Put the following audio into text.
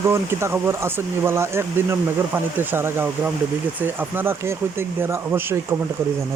কিতা খবর, আছইন নি বালা? একদিনর মেঘর পানিতে সারা গাঁও গ্রাম ডুবি গেছে। আপনারা কে কই থাকি দেখরা অবশ্যই কমেন্ট করি জানাই।